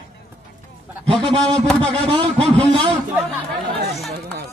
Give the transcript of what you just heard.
ছোট বাবাপুর পাকের বল, খুব সুন্দর।